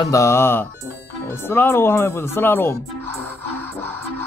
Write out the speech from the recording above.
한다. 쓰라로 한번 해보자. 쓰라롬.